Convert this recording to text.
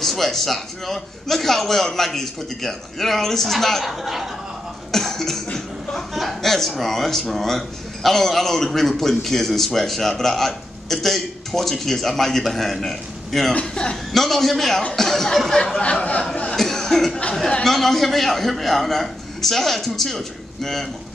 Sweatshops, you know. Look how well Nike is put together. You know, this is not. That's wrong. That's wrong. I don't agree with putting kids in a sweatshop, but if they torture kids, I might get behind that. You know. No, no, hear me out. No, no, hear me out. Hear me out now. See, I have two children. Now,